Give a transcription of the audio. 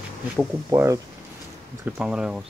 И покупают, если понравилось.